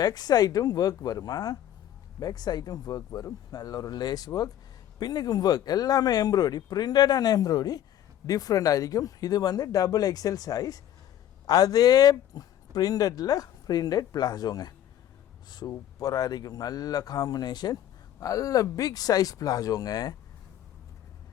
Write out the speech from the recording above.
Back சைட்டும் work வருமா? Back சைட்டும் work வரும். நல்ல ஒரு லேஸ் ஒர்க், பின்னுக்கும் ஒர்க், எல்லாமே embroidery, printed and embroidery டிஃப்ரெண்டாக இருக்கும். இது வந்து XXL size. அதே பிரிண்டடில் பிரிண்டட் பிளாசோங்க. சூப்பராக இருக்கும். நல்ல காம்பினேஷன், நல்ல பிக் சைஸ் பிளாசோங்க.